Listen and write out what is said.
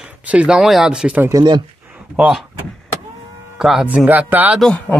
Pra vocês darem uma olhada, vocês estão entendendo? Ó, carro desengatado. Vamos